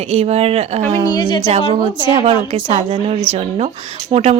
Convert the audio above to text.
এবার যাব হচ্ছে আবার ওকে সাজানোর জন্য। মোটামুটি।